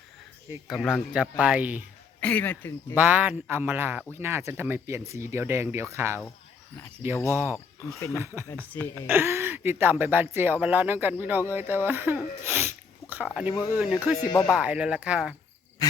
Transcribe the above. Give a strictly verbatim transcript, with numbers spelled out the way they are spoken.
กำลังจะไป มาถึง บ้านอำมาลา อุ้ยหน้าฉันทำไมเปลี่ยนสีเดียวแดงเดียวขาว เดียววอก มันเป็นบัญชีเอง ติดตามไปบ้านเจอมาลานั่งกันพี่น้องเอ้ยแต่ว่า ผู้ขาในมืออื่นเนี่ยคือสิบบ่ายแล้วล่ะค่ะ